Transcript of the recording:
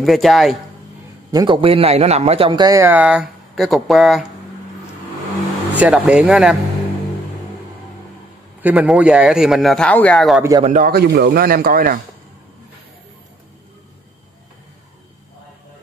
Ve chai. Những cục pin này nó nằm ở trong cái cục xe đạp điện đó anh em. Khi mình mua về thì mình tháo ra rồi, bây giờ mình đo cái dung lượng đó anh em coi nè.